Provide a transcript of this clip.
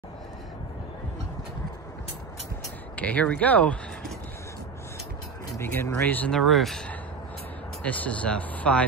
Okay, here we go. Begin raising the roof. This is a 5.